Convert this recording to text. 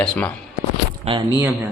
માં આ નિયમ છે.